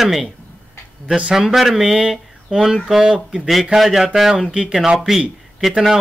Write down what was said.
में, दिसंबर में उनको देखा जाता है, उनकी कैनोपी कितना।